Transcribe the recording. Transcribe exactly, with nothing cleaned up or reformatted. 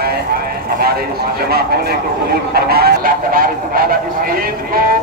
हमारे इस जमा होने को कबूल फरमाए। अल्लाह तबारक व तआला इस ईद को।